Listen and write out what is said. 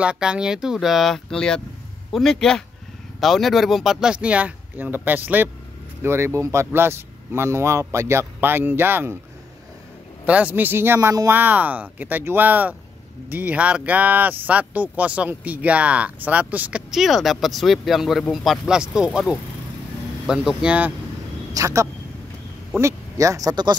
Belakangnya itu udah ngelihat unik ya. Tahunnya 2014 nih ya, yang the facelift 2014, manual, pajak panjang. Transmisinya manual. Kita jual di harga 103, 100 kecil dapat Swift yang 2014 tuh. Waduh, bentuknya cakep, unik ya. 103.